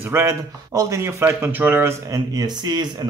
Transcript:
red, all the new flight controllers and ESCs and